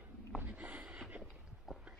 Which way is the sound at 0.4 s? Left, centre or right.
Right.